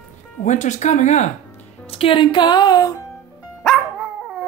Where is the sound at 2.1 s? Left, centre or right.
Left.